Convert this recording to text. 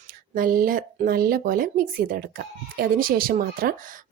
നല്ല നല്ല പോലെ മിക്സ് ചെയ്തെടുക്കാം. അതിന് ശേഷം മാത്രം.